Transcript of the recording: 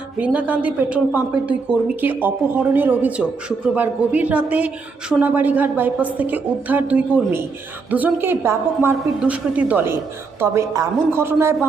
Binnakandi petrol পাম্পের দুই কর্মীকে অপহরণের অভিযোগ। শুক্রবার গভীর রাতে সোনাবাড়িঘাট বাইপাস থেকে উদ্ধার দুই কর্মী। দুজনকেই ব্যাপক মারপিট দুষ্কৃতী দলের। তবে এমন ঘটনায়।